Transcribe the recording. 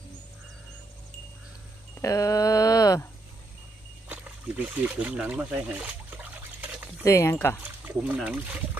เออ สิไปซื้อขุมหนังมาใส่ให้ ซื้อหยังก่อ ขุมหนัง